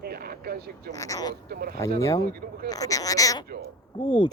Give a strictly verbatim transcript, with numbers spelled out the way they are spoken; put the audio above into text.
약간씩 좀 뭐 속된 말로 하자는 거 안녕. 이런 거 그냥 써도 되잖아요, 그죠? 오.